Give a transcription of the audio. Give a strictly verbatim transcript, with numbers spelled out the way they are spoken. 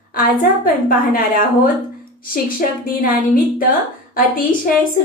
आज आपण पाहणार आहोत शिक्षक दिनानिमित्त अतिशय.